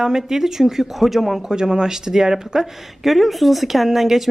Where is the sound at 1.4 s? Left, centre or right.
Centre.